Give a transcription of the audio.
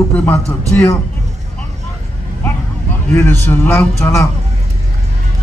Tupe matautia i le $100.